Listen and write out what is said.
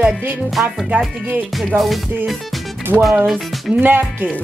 I forgot to get to go with this was napkins.